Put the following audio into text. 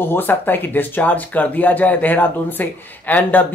हो सकता है कि डिस्चार्ज कर दिया जाए देहरादून से। एंड।